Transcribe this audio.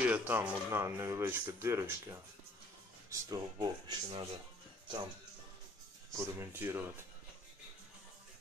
Є там одна невеличка дирочка з того боку, ще треба там поремонтувати.